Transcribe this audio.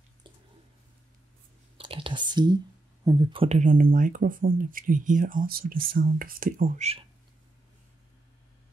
Let us see when we put it on the microphone if we hear also the sound of the ocean.